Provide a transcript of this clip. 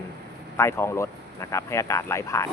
ใต้ท้องรถนะครับให้อากาศไหลผ่าน